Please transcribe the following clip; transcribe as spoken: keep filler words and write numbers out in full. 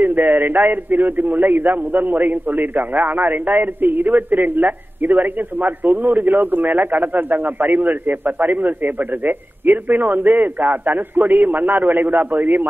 இந்த ரெண்டாயிரத்தி இருபத்தி மூணுல இதுதான் முதல் முறைன்னு சொல்லியிருக்காங்க. ஆனா ரெண்டாயிரத்தி இருபத்தி ரெண்டுல இது வரைக்கும் சுமார் தொண்ணூறு கிலோவுக்கு மேல கடத்தல் தங்கம் பறிமுதல் செய்ய பறிமுதல் செய்யப்பட்டிருக்கு. இருப்பினும் வந்து தனுஷ்கோடி மன்னார் வளைகுடா பகுதி.